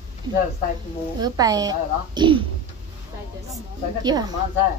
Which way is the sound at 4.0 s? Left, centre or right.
Centre.